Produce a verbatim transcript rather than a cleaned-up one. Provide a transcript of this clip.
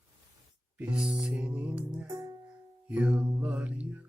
Biz seninle yıllar yılı.